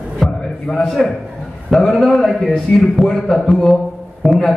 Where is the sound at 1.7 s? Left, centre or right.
Centre.